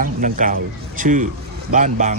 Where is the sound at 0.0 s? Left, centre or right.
Right.